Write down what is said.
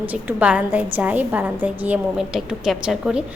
যে একটু বারান্দায় যাই, বারান্দায় গিয়ে মোমেন্টটা একটু ক্যাপচার করি।